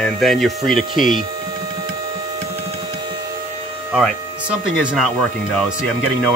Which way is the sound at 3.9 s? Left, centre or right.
Centre.